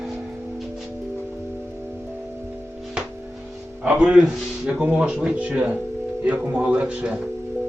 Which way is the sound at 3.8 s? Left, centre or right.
Centre.